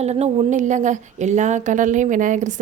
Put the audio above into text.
கலர்னு ஒன்றும் இல்லைங்க, எல்லா கலர்லேயும் விநாயகர்.